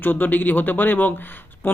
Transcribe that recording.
14 degree হতে পারে এবং